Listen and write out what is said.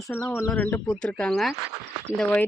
எல்லாம் ஒன்று ரெண்டு பூத்துருக்காங்க. இந்த ஒயிட்.